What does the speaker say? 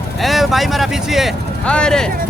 এ ভাই মারা পিছিয়ে, আরে।